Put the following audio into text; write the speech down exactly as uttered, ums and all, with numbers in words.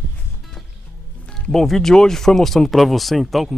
Bom, o vídeo de hoje foi mostrando para você então como